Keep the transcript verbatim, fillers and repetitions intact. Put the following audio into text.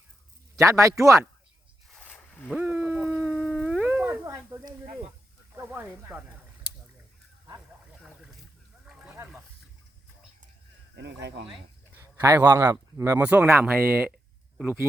จัดไปจวด บื้อ ไอ้นุ่นขายของ ขายของครับมามาส่งน้ำให้ ลูกพี่